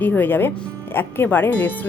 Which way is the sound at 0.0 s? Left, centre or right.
Left.